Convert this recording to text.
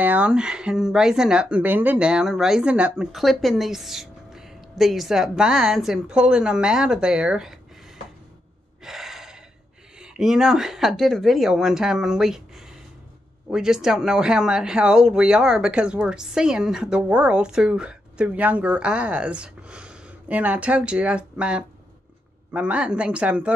Down and raising up and bending down and raising up and clipping these vines and pulling them out of there. You know, I did a video one time, and we just don't know how old we are because we're seeing the world through younger eyes. And I told you, my mind thinks I'm